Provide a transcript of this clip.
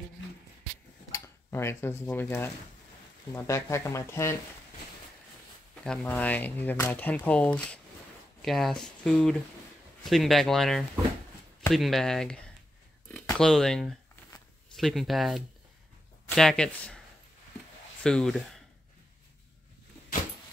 Alright, so this is what we got. My backpack and my tent. These are my tent poles, gas, food, sleeping bag liner, sleeping bag, clothing, sleeping pad, jackets, food.